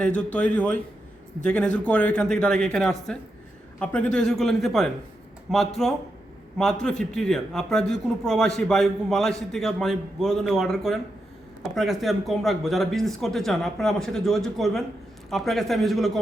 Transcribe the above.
খেজুর তৈরি হয়, যেখানে খেজুর করে ওইখান থেকে ডাইরেক্ট এখানে আসছে। আপনারা কিন্তু খেজুরগুলো নিতে পারেন মাত্র মাত্র 50 রিয়াল। আপনারা যদি কোনো প্রবাসী বা মালয়েশিয়া থেকে মানে বড় ধরনের অর্ডার করেন, আপনার কাছ থেকে আমি কম রাখবো। যারা বিজনেস করতে চান, আপনারা আমার সাথে যোগাযোগ করবেন, আপনার কাছ থেকে আমি খেজুরগুলো কম।